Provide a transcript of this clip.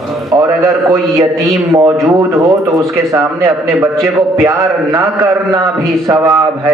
और अगर कोई यतीम मौजूद हो तो उसके सामने अपने बच्चे को प्यार ना करना भी सवाब है।